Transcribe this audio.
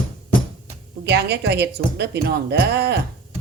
ทุกอย่างยายจอยเฮ็ดสุกเด้อพี่น้องเด้อ